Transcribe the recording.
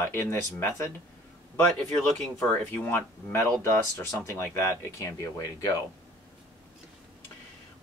in this method. But if you're looking for, if you want metal dust or something like that, it can be a way to go.